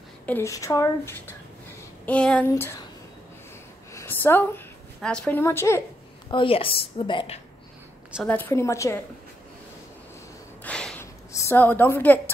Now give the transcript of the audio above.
It is charged. And so that's pretty much it. Oh yes, the bed. So that's pretty much it. So don't forget.